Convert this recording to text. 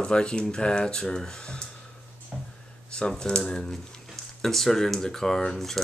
A Viking patch or something and insert it into the card and try.